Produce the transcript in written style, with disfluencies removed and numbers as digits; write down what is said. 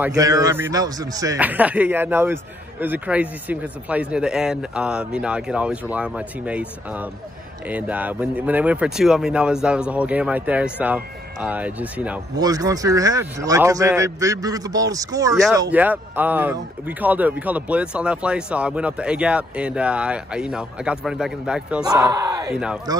There, I mean, that was insane. Yeah, no, it was a crazy sequence of plays near the end. You know, I could always rely on my teammates. And when they went for two, I mean, that was the whole game right there. So, just, you know. What was going through your head? Like, oh, they moved the ball to score. Yep, so, yep. You know. We called a blitz on that play. So I went up the A gap and I got the running back in the backfield. So, you know.